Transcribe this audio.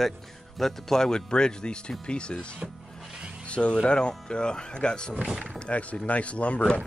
Let the plywood bridge these two pieces so that I don't, I got some actually nice lumber up.